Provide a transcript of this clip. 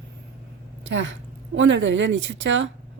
자, 오늘도 여전히 춥죠?